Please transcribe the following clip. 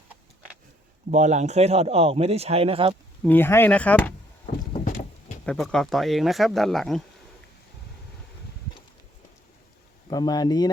เบาะหลังเคยถอดออกไม่ได้ใช้นะครับ มีให้นะครับ ไปประกอบต่อเองนะครับ ด้านหลัง ประมาณนี้นะ